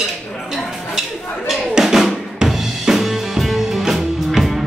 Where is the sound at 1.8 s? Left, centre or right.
Centre.